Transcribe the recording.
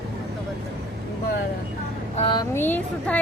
Cover करतात. बरं, मी सुद्धा.